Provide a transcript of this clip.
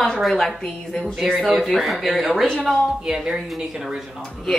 Lingerie like these. It was just so different, very original. Yeah, very unique and original. Yeah.